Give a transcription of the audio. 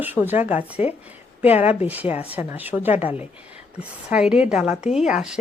সোজা গাছে পেয়ারা বেশি আসে না, সোজা ডালে, তো সাইডে ডালাতেই আসে।